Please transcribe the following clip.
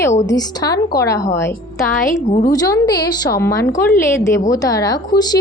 অধিষ্ঠান করা হয়। তাই গুরুজনদের সম্মান করলে দেবতারা খুশি।